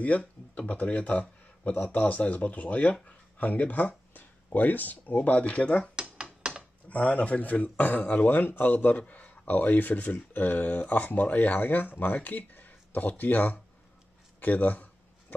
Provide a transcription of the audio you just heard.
ديت تبقى طريقتها متقطعه slice برضه صغير، هنجيبها كويس. وبعد كده معانا فلفل ألوان أخضر أو اي فلفل أحمر، اي حاجة معاكي تحطيها كده.